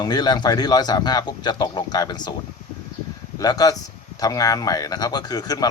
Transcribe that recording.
รงนี้แรงไฟที่ 135 ปุ๊บจะตกลงกลายเป็น0แล้วก็ทำงานใหม่นะครับ ก็คือขึ้นมา